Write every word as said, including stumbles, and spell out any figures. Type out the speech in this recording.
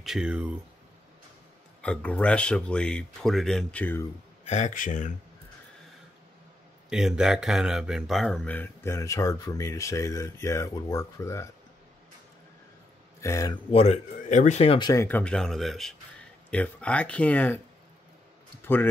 To aggressively put it into action in that kind of environment, then it's hard for me to say that, yeah, it would work for that. And what it, everything I'm saying comes down to this. If I can't put it